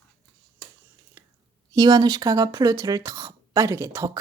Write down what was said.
이와누슈카가 플루트를 더 빠르게 더